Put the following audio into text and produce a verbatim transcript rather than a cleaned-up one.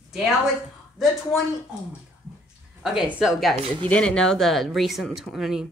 Dale with the twenty. Oh my god. Okay, so guys, if you didn't know, the recent twenty.